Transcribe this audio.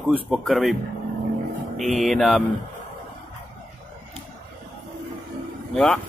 Okus po krvi. In ja.